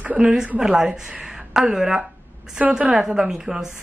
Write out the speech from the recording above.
Non riesco a parlare. Allora, sono tornata da Mykonos.